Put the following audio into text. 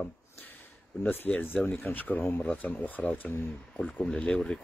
والناس اللي عزاوني كنشكرهم مرة أخرى، وتنقول لكم لا يوريكم.